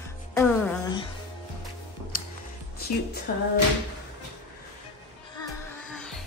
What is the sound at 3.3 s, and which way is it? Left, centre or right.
Music, left.